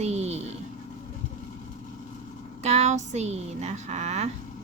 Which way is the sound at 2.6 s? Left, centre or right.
Right.